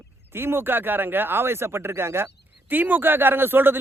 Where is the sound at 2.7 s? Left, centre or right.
Right.